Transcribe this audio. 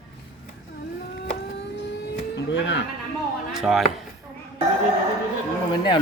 มันด้วยนะ ซอย มันเป็นแนว